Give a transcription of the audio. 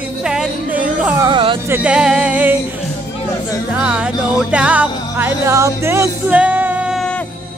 Defending her today. 'Cause I know now I love this land.